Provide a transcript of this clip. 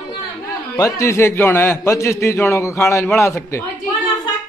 25 एक जन है, 25-30 जनों को खाना नहीं बना सकते।